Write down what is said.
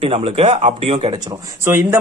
நம்மளுக்கு அப்படியும் கிடைச்சிரும். சோ இந்த